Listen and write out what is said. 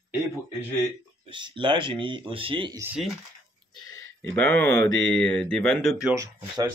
Et là, j'ai mis aussi ici, eh ben, des vannes de purge. Comme ça,